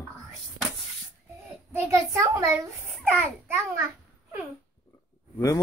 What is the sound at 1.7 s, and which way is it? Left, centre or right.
Speech, right.